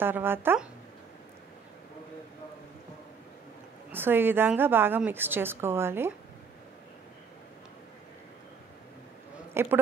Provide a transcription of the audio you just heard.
తర్వాత సో ఈ విధంగా బాగా మిక్స్ చేసుకోవాలి. ఇప్పుడు.